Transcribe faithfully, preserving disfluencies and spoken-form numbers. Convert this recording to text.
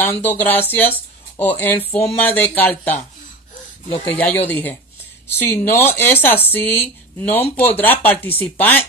Dando gracias o en forma de carta. Lo que ya yo dije. Si no es así, no podrá participar.